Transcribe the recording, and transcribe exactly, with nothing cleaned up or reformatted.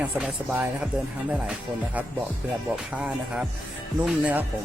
อย่างสบายๆนะครับ เดินทางได้หลายคนนะครับ เบาะเป็นแบบเบาะผ้านะครับ นุ่มนะครับผม